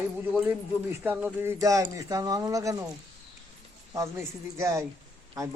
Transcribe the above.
পুজো করলে তো মিষ্টান্ন দিতে চাই, মিষ্টান্ন আনো না কেন? পাঁচ মিষ্টি দিতে চাই। আমি।